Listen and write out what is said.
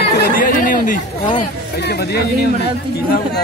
ودھیا جی نہیں ہوندی۔ ہاں، ایتھے ودھیا جی نہیں ہوندی۔